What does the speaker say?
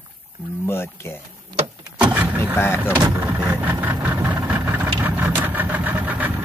Mudcat. Let me back up a little bit.